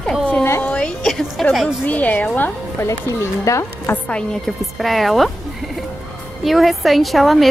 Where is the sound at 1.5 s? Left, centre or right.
Centre.